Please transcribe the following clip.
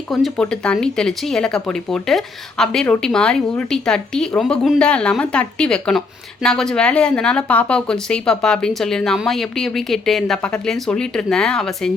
கொஞ்சம் போட்டு தண்ணி தெளித்து ஏலக்காய் பொடி போட்டு அப்படியே ரொட்டி மாதிரி உருட்டி தட்டி, ரொம்ப குண்டாக இல்லாமல் தட்டி வைக்கணும். நான் கொஞ்சம் வேலையாக இருந்தனால பாப்பாவுக்கு கொஞ்சம் செய் பாப்பா அப்படின்னு சொல்லியிருந்தேன். அம்மா எப்படி எப்படி கேட்டே இருந்தா, பக்கத்துலேருந்து சொல்லிட்டு இருந்தேன். அவள் செஞ்சு.